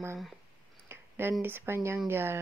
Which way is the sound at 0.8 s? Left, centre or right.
Right.